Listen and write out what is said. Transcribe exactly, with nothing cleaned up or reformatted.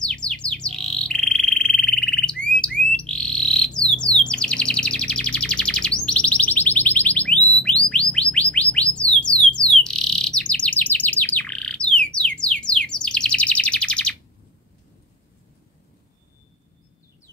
(no speech)